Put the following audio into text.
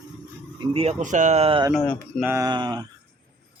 Hindi ako sa ano na.